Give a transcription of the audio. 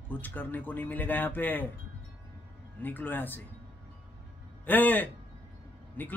कुछ करने को नहीं मिलेगा यहाँ पे, निकलो यहाँ से। ए, निकलो।